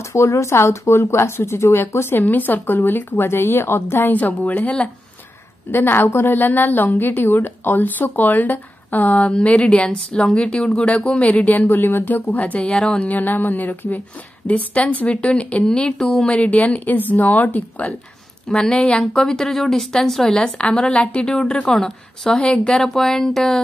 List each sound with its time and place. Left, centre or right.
0.1 s speech: left
2.2 s a woman's voice: left
4.1 s speech: left
5.7 s a woman's voice: left
9.4 s speech: left
13.1 s speech: left
16.0 s speech: centre
16.4 s speech: left
18.5 s speech: centre
20.4 s speech: left
21.6 s speech: centre
23.0 s speech: centre